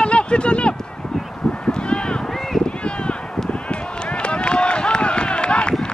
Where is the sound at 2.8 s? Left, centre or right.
Left.